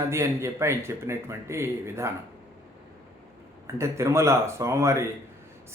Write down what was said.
అని చెప్పి ఆయన చెప్పినటువంటి విధానం. అంటే తిరుమల స్వామివారి.